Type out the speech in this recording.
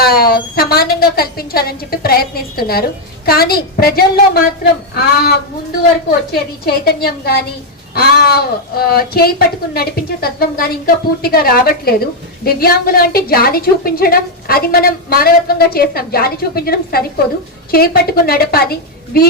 సమానంగా కల్పించాలని చెప్పి ప్రయత్నిస్తున్నారు. కానీ ప్రజల్లో మాత్రం ఆ ముందు వరకు వచ్చేది చైతన్యం కానీ, ఆ చేయి పట్టుకుని నడిపించే తత్వం కానీ ఇంకా పూర్తిగా రావట్లేదు. దివ్యాంగులు అంటే జాలి చూపించడం అది మనం మానవత్వంగా చేస్తాం. జాలి చూపించడం సరిపోదు, చేయి పట్టుకుని నడపాలి.